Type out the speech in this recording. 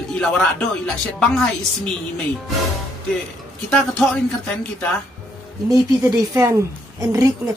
I la wanrah doh, i la shet bang ha i sngi i mei. Te kita ka thoh in kyrteng kita. I mei phi te dei fan Enrique ne.